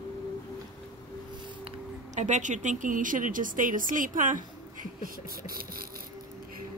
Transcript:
I bet you're thinking you should have just stayed asleep, huh?